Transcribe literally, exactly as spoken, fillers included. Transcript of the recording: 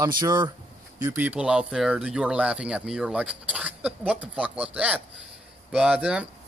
I'm sure you people out there, you're laughing at me. You're like, "What the fuck was that?" But um,